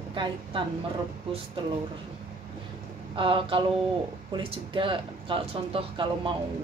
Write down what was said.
Kaitan merebus telur. Kalau boleh juga, kalau contoh kalau mau.